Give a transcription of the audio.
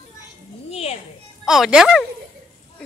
Never. Oh, never?